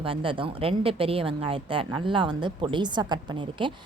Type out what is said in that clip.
வந்ததும் 2 பெரிய வெங்காயத்தை நல்லா வந்து பொடிசாக கட் பண்ணியிருக்கேன்.